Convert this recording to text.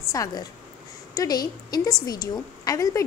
Sagar. Today in this video I will be